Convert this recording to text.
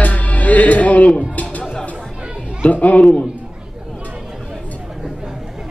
The other one. The other one.